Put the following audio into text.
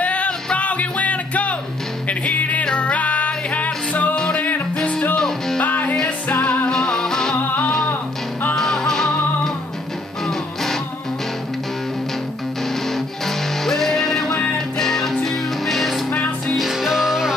Well, the froggy went a coat and he did a ride. He had a sword and a pistol by his side. Well, he went down to Miss Mousie's door.